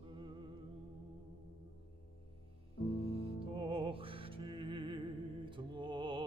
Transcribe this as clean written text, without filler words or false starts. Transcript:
Doch steht noch.